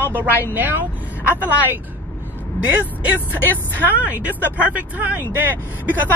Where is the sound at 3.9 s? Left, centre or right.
Right.